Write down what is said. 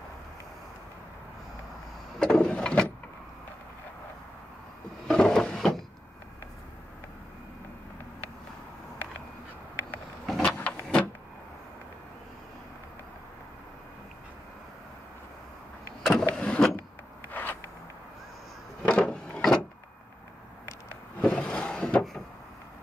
(no speech)